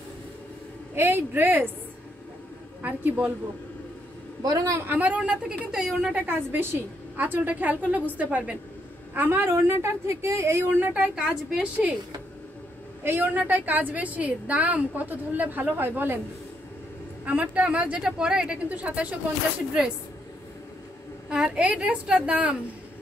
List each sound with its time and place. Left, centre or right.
0.9 s a woman's voice: right
2.8 s a woman's voice: right
4.4 s a man's voice: right
4.8 s a woman's voice: right
5.7 s a woman's voice: centre
6.2 s a woman's voice: right
9.5 s speech: right
10.9 s a woman's voice: centre
13.0 s a woman's voice: right
17.2 s a woman's voice: right
18.8 s a woman's voice: right
21.3 s a woman's voice: centre